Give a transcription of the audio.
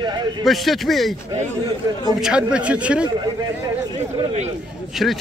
باش تتبيعي وبشحال باش تشري؟ شريت.